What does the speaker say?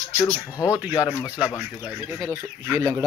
फिर बहुत यार मसला बन चुका है। देखिए दोस्तों, ये लंगड़ा।